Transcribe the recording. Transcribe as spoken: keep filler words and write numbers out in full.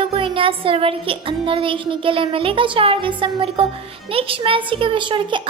को India server के अंदर देखने के लिए मिलेगा चार दिसंबर को। Next magic episode के।